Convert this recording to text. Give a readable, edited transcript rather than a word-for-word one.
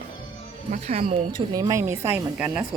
มะค่าโมงชุดนี้ไม่มีไส้เหมือนกันนะ